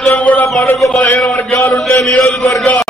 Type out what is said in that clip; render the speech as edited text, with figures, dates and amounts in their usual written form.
కూడా బడుగు బలహీన వర్గాలుండే నియోజకవర్గాలు.